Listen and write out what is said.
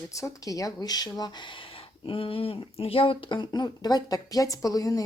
Я вишила, ну, я от, ну, давайте так, 5,5.